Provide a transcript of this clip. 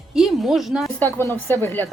І можна, ось так воно все виглядає.